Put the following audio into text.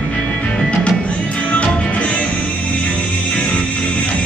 Blame it on the